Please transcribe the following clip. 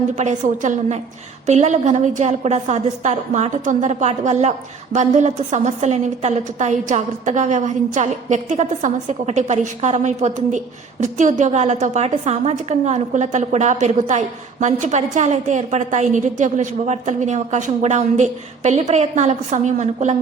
పడే సూచనలున్నాయి. పిల్లలు ఘన విజయాలు కూడా సాధిస్తారు. మాట తొందరపాటు వల్ల బంధువులతో సమస్యలు అనేవి తలెత్తుతాయి. జాగ్రత్తగా వ్యవహరించాలి. వ్యక్తిగత సమస్యకు ఒకటి పరిష్కారం అయిపోతుంది. వృత్తి ఉద్యోగాలతో పాటు సామాజికంగా అనుకూలతలు కూడా పెరుగుతాయి. మంచి పరిచయాలు అయితే ఏర్పడతాయి. నిరుద్యోగులు శుభవార్తలు వినే అవకాశం కూడా ఉంది. పెళ్లి ప్రయత్నాలకు సమయం అనుకూలంగా.